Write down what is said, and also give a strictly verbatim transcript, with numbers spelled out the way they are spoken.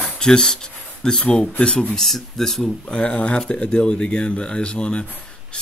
Just this will this will be this will I, I have to edit it again, but I just want to.